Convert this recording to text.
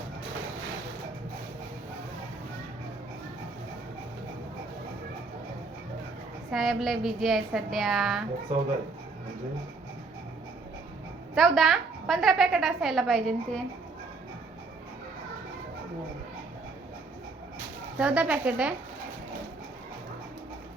साहेब लय बिझी आहे सध्या. 14 आहे म्हणजे. 14, 15 पॅकेट असायला पाहिजे ना ते. 14 पॅकेट आहे.